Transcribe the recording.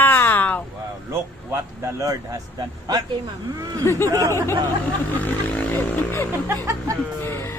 Wow, look what the Lord has done. Ah, Okay, ma'am. No.